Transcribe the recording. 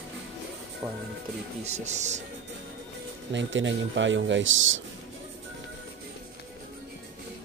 403 pieces. 99 yung payong, guys.